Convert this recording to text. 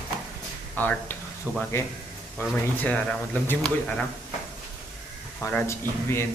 8 सुबह के और मैं नीचे जा रहा, मतलब जिम को जा रहा। और आज ईद भी है।